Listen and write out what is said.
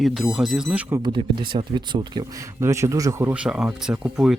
І друга зі знижкою буде 50%. До речі, дуже хороша акція. Купуєте